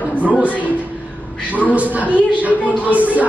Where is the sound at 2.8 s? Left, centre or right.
Right.